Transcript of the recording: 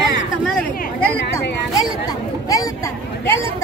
மேல வை. எழுத்தா எழுத்தா எழுத்தா எழுத்தா.